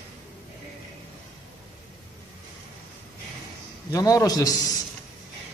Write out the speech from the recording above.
山おろしです。